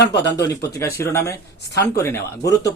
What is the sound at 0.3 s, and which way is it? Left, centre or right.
A man's voice, centre.